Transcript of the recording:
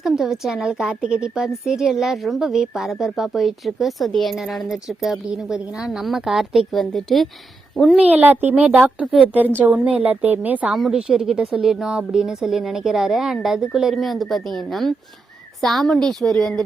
Welcome to channel. Karthigai Deepam சீரியலில் ரொம்பவே பரபரப்பாக போயிட்டுருக்கு. ஸோ இது என்ன நடந்துட்டுருக்கு அப்படின்னு பார்த்தீங்கன்னா, நம்ம கார்த்திக் வந்துட்டு உண்மை எல்லாத்தையுமே, டாக்டருக்கு தெரிஞ்ச உண்மை எல்லாத்தையுமே சாமுண்டீஸ்வரி கிட்ட சொல்லிடணும் அப்படின்னு சொல்லி நினைக்கிறாரு. அண்ட் அதுக்குள்ளருமே வந்து பார்த்தீங்கன்னா சாமுண்டீஸ்வரி வந்து